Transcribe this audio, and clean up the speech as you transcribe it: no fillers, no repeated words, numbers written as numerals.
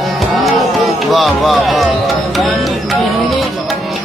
واہ، واہ، واہ، واہ۔